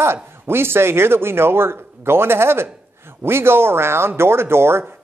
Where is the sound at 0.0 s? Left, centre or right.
Right.